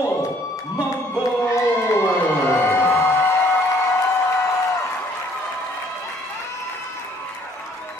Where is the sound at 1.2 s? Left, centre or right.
Left.